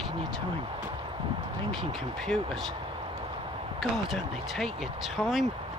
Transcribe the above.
Your time. Blinking computers. God, don't they take your time?